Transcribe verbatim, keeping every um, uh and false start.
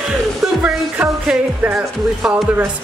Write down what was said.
The brain cupcake that we followed the recipe.